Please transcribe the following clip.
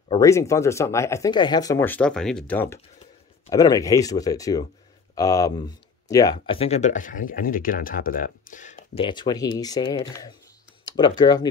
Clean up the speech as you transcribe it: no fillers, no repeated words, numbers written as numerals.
Or raising funds or something. I think I have some more stuff I need to dump. I better make haste with it too. Yeah, I think I need to get on top of that. That's what he said. What up, girl?